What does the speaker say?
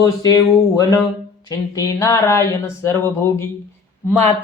सेवू one Chinte Narayan सर्वभोगी. Mata.